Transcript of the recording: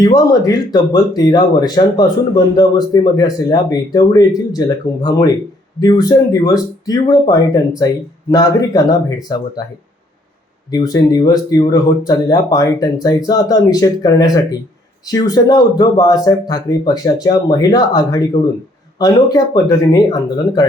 दिवामधील तब्बल 13 वर्षांपासून बंद अवस्थेमध्ये असलेल्या बेतवडे येथील जलकुंभामुळे दिवसेंदिवस तीव्र पाणी टंचाई नागरिकांना भेडसावत आहे. दिवसेंदिवस तीव्र होत चाललेल्या पाणी टंचाईचा आता निषेध करण्यासाठी शिवसेना उद्धव बाळासाहेब ठाकरे पक्षाच्या महिला आघाडीकडून अनोख्या पद्धतीने आंदोलन करण्यात.